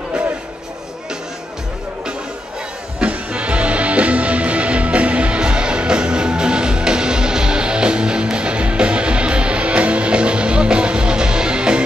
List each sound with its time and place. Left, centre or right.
3.0 s music: right